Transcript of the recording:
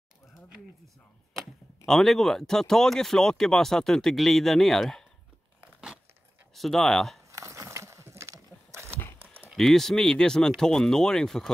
Det här blir intressant. Ja, men det går bra. Ta tag i flaket bara så att du inte glider ner. Sådär ja. Du är ju smidig som en tonåring för.